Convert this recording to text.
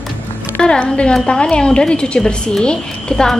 Sekarang dengan tangan yang udah dicuci bersih, kita